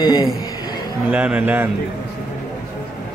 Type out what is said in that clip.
Milano Land.